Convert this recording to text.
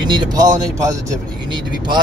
You need to pollinate positivity. You need to be positive.